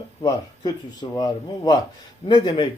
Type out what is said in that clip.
Var. Kötüsü var mı? Var. Ne demek?